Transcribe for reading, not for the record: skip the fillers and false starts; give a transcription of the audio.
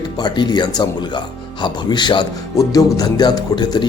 पाटील यांचा मुलगा हा भविष्यात उद्योगधंद्यात कुठेतरी.